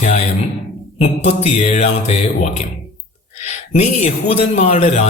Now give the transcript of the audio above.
അധ്യായം 37-ാമത്തെ വാക്യം. നീ യഹൂദന്മാരുടെ